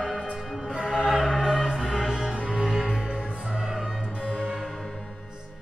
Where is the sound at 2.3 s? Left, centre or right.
Right.